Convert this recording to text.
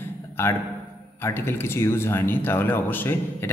আর article কিছু use হয়নি, তাহলে অবশ্যই এটা।